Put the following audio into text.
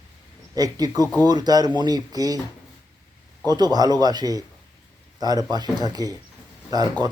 একটি কুকুর তার মনিবকে কত ভালোবাসে, তার পাশে থাকে, তার কথা।